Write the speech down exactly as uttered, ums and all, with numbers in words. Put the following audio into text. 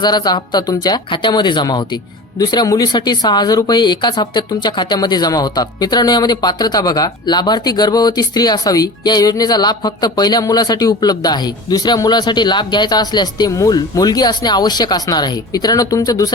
हजाराचा हप्ता तुमच्या खात्यामध्ये जमा होते. दुसऱ्या मुलीसाठी सहा हजार रुपये एकाच हप्त्यात तुमच्या खात्यामध्ये जमा होतात. मित्रांनो, यामध्ये पात्रता बघा. लाभार्थी गर्भवती स्त्री असावी. या योजनेचा लाभ फक्त पहिल्या मुलासाठी उपलब्ध आहे. दुसऱ्या मुलासाठी लाभ घ्यायचा असल्यास ते मूल मुलगी असणे आवश्यक असणार आहे. मित्रांनो, तुमचं दुसरं.